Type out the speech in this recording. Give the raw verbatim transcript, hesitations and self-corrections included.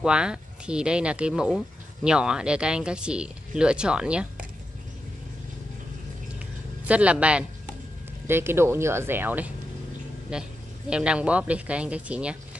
Quá thì đây là cái mẫu nhỏ để các anh các chị lựa chọn nhé. Rất là bền. Đây cái độ nhựa dẻo đây. Đây, em đang bóp đây các anh các chị nhé.